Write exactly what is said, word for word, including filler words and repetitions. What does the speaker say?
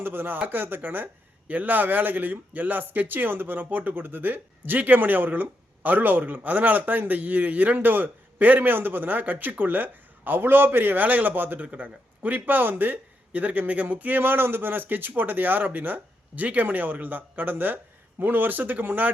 வந்து பார்த்தீங்கன்னா ஆக்கிறதுக்கான எல்லா வேலைகளையும் எல்லா ஸ்கெட்சையும் வந்து பார்த்தீங்கன்னா போட்டு கொடுத்தது ஜி கே மணி அவர்களும் அருள் அவர்களும். அதனால தான் இந்த இ- இரண்டு பேருமே வந்து பார்த்தீங்கன்னா கட்சிக்குள்ள அவ்வளோ பெரிய வேலைகளை பார்த்துட்டு இருக்கிறாங்க. குறிப்பாக வந்து இதற்கு மிக முக்கியமான வந்து பார்த்தீங்கன்னா ஸ்கெட்ச் போட்டது யார் அப்படின்னா ஜி கே மணி அவர்கள் தான். கடந்த மூணு வருஷத்துக்கு முன்னாடி.